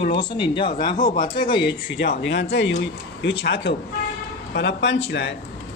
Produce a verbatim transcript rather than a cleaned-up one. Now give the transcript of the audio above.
螺丝拧掉，然后把这个也取掉。你看这有有卡口，把它扳起来。